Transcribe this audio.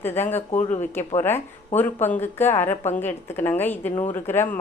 தாங்க கூழ் வைக்க போகிறேன். ஒரு பங்குக்கு அரை பங்கு எடுத்துக்கணுங்க. இது 100 கிராம்.